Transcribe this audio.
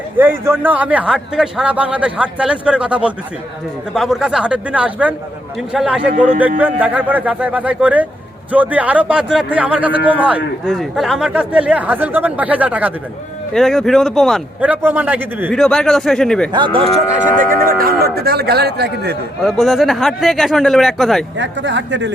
এই জন্য আমি হাট থেকে সারা বাংলাদেশ হাট চ্যালেঞ্জ করে কথা বলতেছি যে বাবুর কাছে হাটের দিনে আসবেন ইনশাল্লাহ, আসে গরু দেখবেন, দেখার পরে যাচাই বাছাই করে যদি আরো 5 জনের থেকে আমার কাছে কম হয় তাহলে আমার কাছ থেকে নিয়ে হাসিল করবেন, বাসায় যা টাকা দিবেন। এটা কিন্তু ভিডিওর মধ্যে প্রমাণ, এটা প্রমাণ রাখিয়ে দিবে। ভিডিও বাইরে করে দর্শক এসে নিবে। হ্যাঁ, দর্শক এসে দেখে নেবে, ডাউনলোড দিতে তাহলে গ্যালারিতে রাখিয়ে দিয়ে দেবে। বলতে চাচ্ছেন হাট থেকে cash on delivery এক কথায়। এক কথায় হাট থেকে।